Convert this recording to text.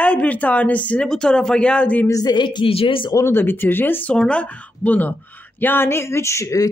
Her bir tanesini bu tarafa geldiğimizde ekleyeceğiz. Onu da bitireceğiz. Sonra bunu. Yani 3.